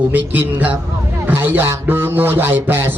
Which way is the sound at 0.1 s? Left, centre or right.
Right.